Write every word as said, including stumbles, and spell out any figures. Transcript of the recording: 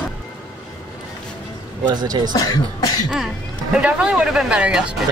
What does it taste like? Mm. It definitely would have been better yesterday.